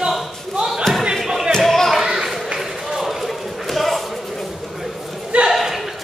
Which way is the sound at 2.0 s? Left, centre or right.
Centre.